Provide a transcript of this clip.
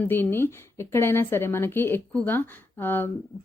దీన్ని ఎక్కడైనా సరే మనకి ఎక్కువగా